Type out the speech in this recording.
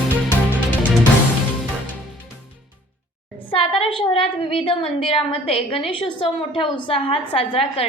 सातारा शहरात विविध मंदिरामध्ये गणेशोत्सव मोठ्या उत्साहात साजरा करण्यात.